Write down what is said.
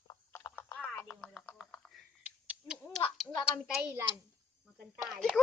Enggak kami Thailand. Makan tai.